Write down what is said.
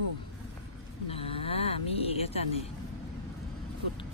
นะ มีอีกแล้วจ้ะนี่ ขุด